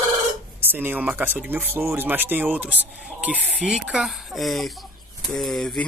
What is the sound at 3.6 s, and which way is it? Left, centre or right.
Speech, centre.